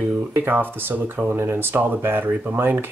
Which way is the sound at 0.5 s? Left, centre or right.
Right.